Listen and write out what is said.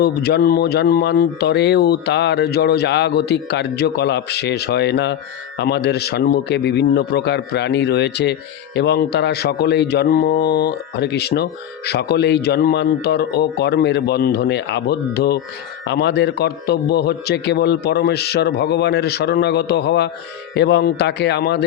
জন্ম জন্মান্তরেও তার জড়জাগতিক কার্যকলাপ শেষ হয় না। আমাদের সম্মুখে বিভিন্ন প্রকার প্রাণী রয়েছে এবং তারা সকলেই হরে কৃষ্ণ, সকলেই জন্মান্তর ও কর্মের বন্ধনে আবদ্ধ। আমাদের কর্তব্য হচ্ছে কেবল পরমেশ্বর ভগবানের শরণাগত হওয়া এবং তাকে আমাদের।